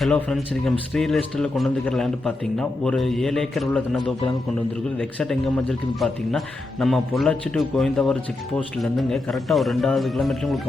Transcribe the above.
Hello friends, இன்றைக்கி நம்ம Sri real எஸ்டேட்டில் கொண்டு வந்துக்கிற லேண்டு பார்த்தீங்கன்னா ஒரு 7 ஏக்கர் உள்ள தென்னந்தோப்பு தாங்க கொண்டு வந்திருக்குது. இது எக்ஸாக்ட் எங்கே அமைஞ்சிருக்குன்னு பார்த்தீங்கன்னா நம்ம பொள்ளாச்சி டு கோவிந்தாபுரம் செக் போஸ்ட்லேருந்துங்க கரெக்டாக ஒரு 2வது கிலோமீட்டர் உங்களுக்கு.